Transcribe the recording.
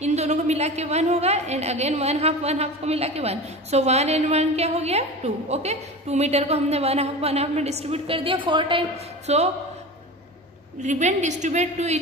इन दोनों को मिला के 1 होगा and again 1 half 1 half को मिला के 1, सो 1 एंड 1 क्या हो गया 2। ओके, 2 मीटर को हमने 1 हाफ 1 हाफ में डिस्ट्रीब्यूट कर दिया 4 time. So ribbon distribute to.